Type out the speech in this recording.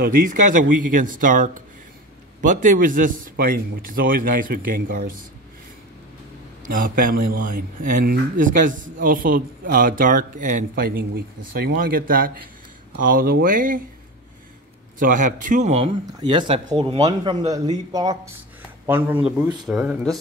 So these guys are weak against dark, but they resist fighting, which is always nice with Gengars family line. And this guy's also dark and fighting weakness. So you want to get that out of the way. So I have two of them. Yes, I pulled one from the elite box, one from the booster. And this